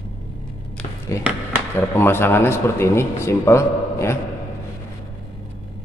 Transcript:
Oke, cara pemasangannya seperti ini, simple ya.